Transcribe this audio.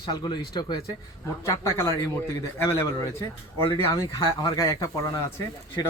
শালগুলো stock হয়েছে, মোট 4টা কালার এই মুহূর্তে কিন্তু অ্যাভেলেবেল রয়েছে। অলরেডি আমি আমার গায়ে একটা পরানো আছে, সেটা।